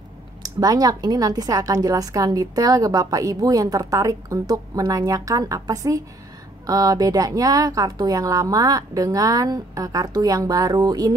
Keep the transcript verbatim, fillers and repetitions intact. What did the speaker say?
Banyak, ini nanti saya akan jelaskan detail ke Bapak Ibu yang tertarik untuk menanyakan apa sih uh, bedanya kartu yang lama dengan uh, kartu yang baru ini.